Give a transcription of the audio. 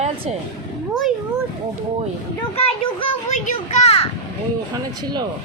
আছে? ও বই। বই ওখানে ছিল।